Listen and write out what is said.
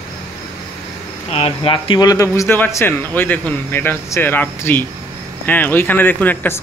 আর রাত্রি বলে তো বুঝতে পারছেন, ওই দেখুন এটা হচ্ছে রাত্রি। হ্যাঁ, ওইখানে দেখুন একটা।